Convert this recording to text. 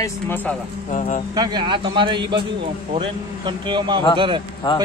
મસાલા, કારણ કે આ તમારે એ બાજુ ફોરેન કન્ટ્રીઓમાં વધારે.